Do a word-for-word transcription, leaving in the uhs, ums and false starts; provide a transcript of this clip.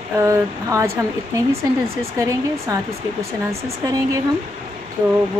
आज हम इतने ही सेंटेंसेस करेंगे, साथ इसके क्वेश्चन आंसर्स करेंगे हम। तो वो।